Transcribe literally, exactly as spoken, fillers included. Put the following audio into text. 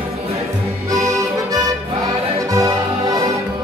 (no speech)